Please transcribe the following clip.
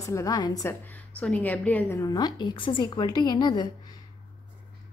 தான் answer. So நீங்கள் எப்படி எழுதணும்னா X is equal to என்னது?